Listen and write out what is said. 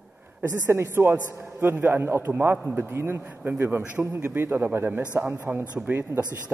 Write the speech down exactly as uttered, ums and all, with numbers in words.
Es ist ja nicht so, als würden wir einen Automaten bedienen, wenn wir beim Stundengebet oder bei der Messe anfangen zu beten, dass sich